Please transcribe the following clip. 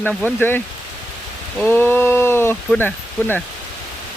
น้ำฝนเฉย โอ้ พุ้นน่ะ พุ้นน่ะ